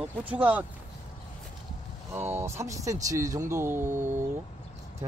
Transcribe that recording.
고추가 30cm 정도.